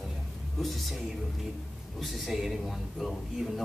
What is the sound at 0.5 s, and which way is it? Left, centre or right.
Speech, centre.